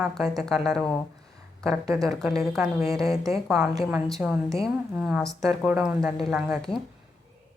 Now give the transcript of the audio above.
నాకైతే కలరు కరెక్ట్గా దొరకలేదు, కానీ వేరే అయితే క్వాలిటీ మంచిగా ఉంది. అస్తర్ కూడా ఉందండి లంగాకి.